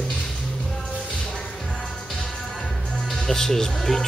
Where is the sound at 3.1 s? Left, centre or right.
Centre.